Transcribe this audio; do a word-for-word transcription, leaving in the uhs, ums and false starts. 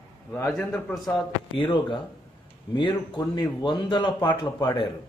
రాజేంద్ర ప్రసాద్ హీరోగా మీరు కొన్ని వందల పాటలు పాడారు.